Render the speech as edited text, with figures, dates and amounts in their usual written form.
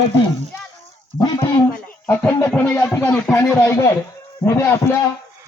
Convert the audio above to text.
Team, जी team अखंडपणे या ठिकाणी ठाणे रायगड मध्ये आपल्या.